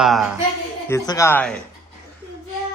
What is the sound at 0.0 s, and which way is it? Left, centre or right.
Speech, centre.